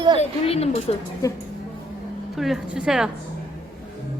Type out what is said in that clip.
네, 돌리는 모습. 네. 돌려주세요.